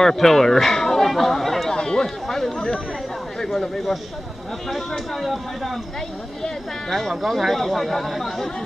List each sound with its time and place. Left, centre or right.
0.0 s speech: centre
1.7 s a sound: left
2.2 s speech: centre
2.5 s speech: left
4.9 s speech: centre
6.9 s speech: centre